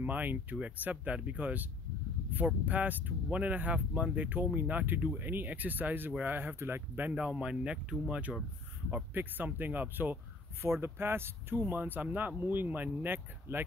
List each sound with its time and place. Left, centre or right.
0.0 s speech: right
7.1 s speech: centre